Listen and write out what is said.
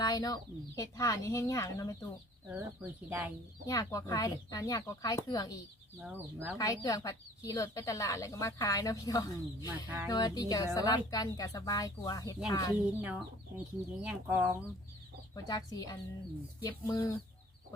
เนาะ อืม เฮ็ดถ่านนี่แห้งยากเนาะแม่ตู้ เออเพื่อสิได้ ยากกว่าขายยากกว่าขายเครื่องอีก เว้าเว้า ขายเครื่องผัดขี่รถไปตลาดแล้วก็มาขายเนาะพี่น้อง อืมมาขาย เนาะที่ก็สลับกันก็สบายกว่าเฮ็ด ยัง ถ่าน คีนเนาะยังคีนนี่ยังกอง บ่จักสิอัน อืม เย็บมือ